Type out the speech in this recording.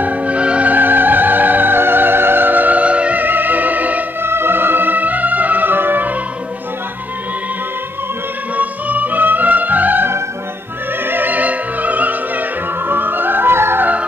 (no speech)